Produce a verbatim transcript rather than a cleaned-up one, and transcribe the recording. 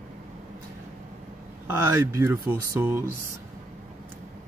Hi, beautiful souls.